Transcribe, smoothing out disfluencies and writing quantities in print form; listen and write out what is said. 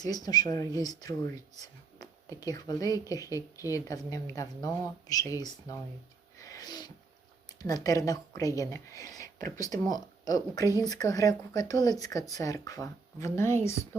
Звісно, що реєструються, таких великих, які давним-давно вже існують на теренах України. Припустимо, Українська греко-католицька церква, вона існує.